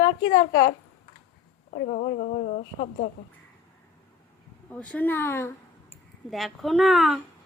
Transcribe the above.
আর কি দরকার? ওরে বাবা, ওরে বাবা, ওরে বাবা, সব দরকার। ও শোনা, দেখো না।